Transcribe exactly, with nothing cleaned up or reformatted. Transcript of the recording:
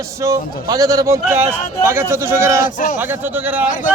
পাঁচশো, বাঘা তেরো পঞ্চাশ, বাঘা চোদ্দশো গেরা, বাঘা চোদ্দ গেরা।